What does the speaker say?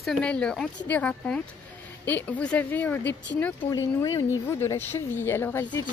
Semelles antidérapantes. Et vous avez des petits nœuds pour les nouer au niveau de la cheville. Alors elles